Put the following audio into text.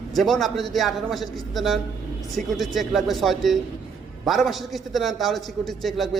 যেমন আপনি যদি 18 মাসের কিস্তিতে নেন, সিকিউরিটি চেক লাগবে 6টি। 12 মাসের কিস্তিতে নেন তাহলে সিকিউরিটি চেক লাগবে।